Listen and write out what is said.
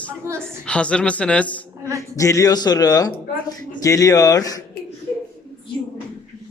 Hazır mısınız? Evet. Geliyor soru. Geliyor.